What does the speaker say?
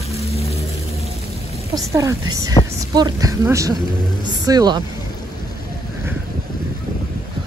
Постаратись. Спорт – наша сила.